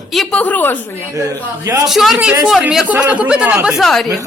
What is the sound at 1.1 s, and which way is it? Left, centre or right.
Speech, right.